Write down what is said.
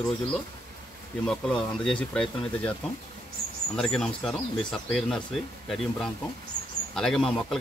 రోజుల్లో ఈ మొక్కలు అందజేసే ప్రయత్నం అయితే చేస్తాం. అందరికీ నమస్కారం. మీ సప్తగిరి నర్సరీ, కడియం ప్రాంతం. అలాగే మా మొక్కలు.